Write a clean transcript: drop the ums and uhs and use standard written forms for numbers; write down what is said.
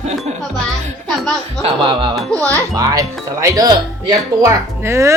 ป๊าป๊าจับบ้าง มามามา หัว ไปสไลเดอร์เตรียมตัว หนึ่